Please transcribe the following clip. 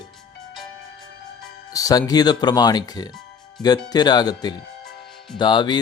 സംഗീതപ്രമാണിക്ക് ഗത്യരാഗത്തിൽ ദാവീദ്.